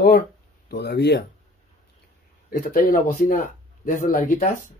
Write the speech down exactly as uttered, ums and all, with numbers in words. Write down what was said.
Todavía. Esta trae una bocina de esas larguitas.